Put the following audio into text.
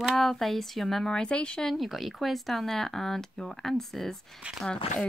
Well, there's your memorisation. You've got your quiz down there and your answers. And